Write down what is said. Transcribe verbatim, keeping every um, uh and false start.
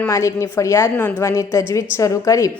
માલિકની ફરિયાદ નોંધવાની તજવીજ શરૂ કરી.